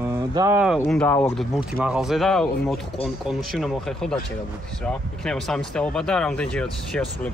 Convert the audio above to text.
და უნდა ავაგდოთ ბურთი მაღალზე და ოთხ კონუსში უნდა მოხერხოთ დაჭერა ბურთის რა. იქნება სამი მცდელობა და რამდენჯერაც შეასრულებ.